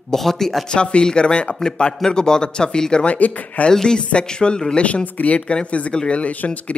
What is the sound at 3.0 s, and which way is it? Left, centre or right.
Speech, left.